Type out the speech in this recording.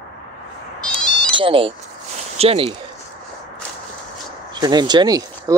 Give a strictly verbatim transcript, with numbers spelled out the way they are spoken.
Jenny. Jenny. Is your name Jenny? Hello.